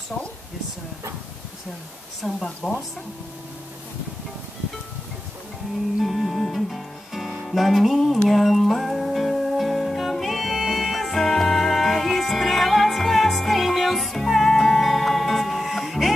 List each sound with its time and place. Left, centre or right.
0.1 s speech: centre
2.2 s speech: centre
5.9 s music: centre